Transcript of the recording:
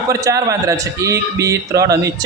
ઉપર ચાર વાંદરા છે, 1, 2, 3 અને